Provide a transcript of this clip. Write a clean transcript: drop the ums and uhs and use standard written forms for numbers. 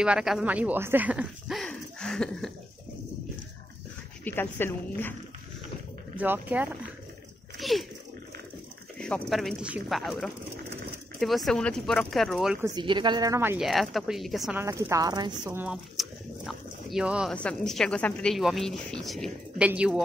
Arrivare a casa mani vuote. Pipi calze lunghe. Joker. Shopper 25 euro. Se fosse uno tipo rock and roll così gli regalerei una maglietta, quelli lì che suonano la chitarra, insomma. No, io mi scelgo sempre degli uomini difficili. Degli uomini.